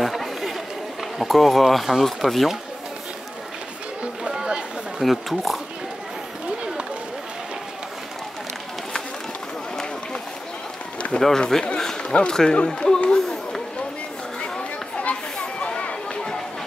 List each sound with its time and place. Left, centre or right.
0.0 s chatter: centre
1.1 s speech: centre
4.2 s a sound: centre
5.0 s speech: centre
11.1 s speech: centre
12.0 s run: left
12.3 s speech: centre
13.1 s a sound: centre
15.0 s children playing: left